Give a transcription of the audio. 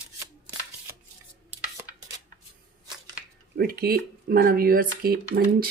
వీటికి మన వ్యూవర్స్కి మంచి.